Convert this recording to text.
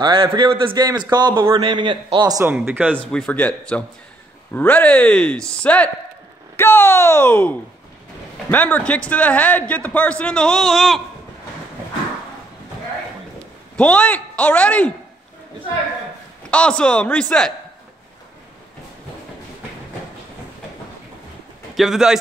All right, I forget what this game is called, but we're naming it Awesome because we forget. So, ready, set, go! Remember, kicks to the head, get the person in the hula hoop. Point already? Awesome, reset. Give the dice.